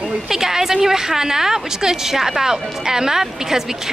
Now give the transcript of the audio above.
Hey guys, I'm here with Hannah. We're just going to chat about Emma because we